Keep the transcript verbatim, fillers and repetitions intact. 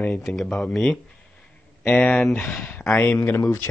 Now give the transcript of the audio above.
Anything about me. And I'm gonna move.